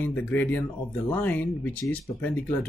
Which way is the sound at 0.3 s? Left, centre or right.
Left.